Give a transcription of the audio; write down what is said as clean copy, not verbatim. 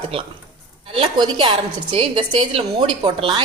நல்லா கொதிக்க ஆரம்பிச்சிருச்சு. இந்த ஸ்டேஜில் மூடி போட்டுடலாம்.